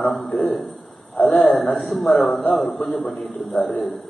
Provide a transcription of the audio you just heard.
வனம்ட்டு அதில் நரசிம்மரை வந்து அவர் பூஜை பண்ணிட்டு இருந்தாரு.